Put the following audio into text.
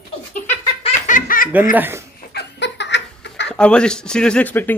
गंदा। I was seriously expecting.